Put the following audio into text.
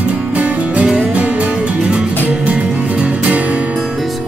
Yeah.